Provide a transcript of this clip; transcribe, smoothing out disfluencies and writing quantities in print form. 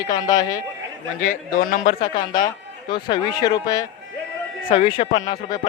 कांदा आहे, म्हणजे 2 नंबरचा कांदा, तो 2600 रुपये, 2650 रुपये.